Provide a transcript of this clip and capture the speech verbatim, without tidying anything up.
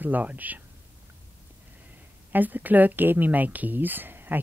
Lodge. As the clerk gave me my keys, I